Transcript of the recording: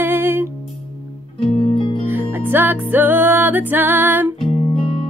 I talk so all the time.